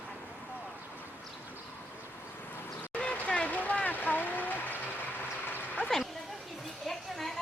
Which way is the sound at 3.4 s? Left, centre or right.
Left.